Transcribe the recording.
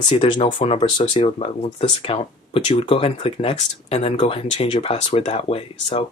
See, there's no phone number associated with this account, but you would go ahead and click next and then go ahead and change your password that way. So.